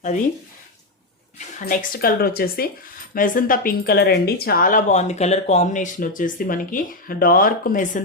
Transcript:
అది. Next colour వచ్చేసి magenta pink colour అండి. చాలా బాగుంది కలర్ కాంబినేషన్ వచ్చేసి మనకి డార్క్.